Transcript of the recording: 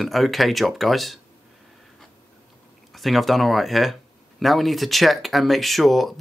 An okay job, guys. I think I've done all right here. Now we need to check and make sure